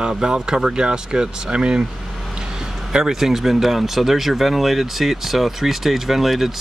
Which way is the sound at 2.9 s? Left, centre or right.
Centre.